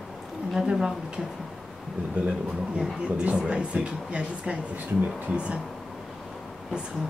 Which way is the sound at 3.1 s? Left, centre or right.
Right.